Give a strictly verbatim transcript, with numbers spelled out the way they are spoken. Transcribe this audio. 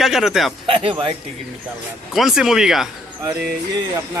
क्या कर रहे थे आप? अरे भाई टिकट निकाल रहा था। कौन सी मूवी का? अरे ये अपना।